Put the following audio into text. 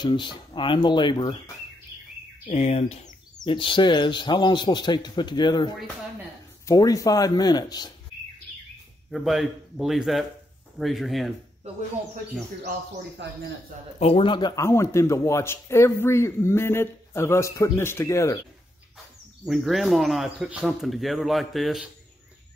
I'm the laborer, and it says, how long is it supposed to take to put together? 45 minutes. 45 minutes. Everybody believe that? Raise your hand. But we won't put you through all 45 minutes of it. Oh, we're not going to, I want them to watch every minute of us putting this together. When Grandma and I put something together like this,